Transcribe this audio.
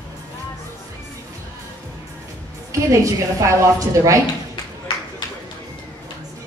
Okay, ladies, you're going to file off to the right.